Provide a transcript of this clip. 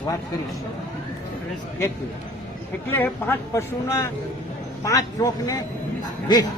વાત કરીશ. એટલે પાંચ પશુના પાંચ ચોકને 20.